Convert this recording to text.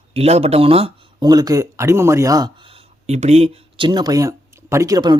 இல்லாதப்பட்டவங்கன்னா உங்களுக்கு அடிமை மாதிரியா? இப்படி சின்ன பையன் படிக்கிற பையன்.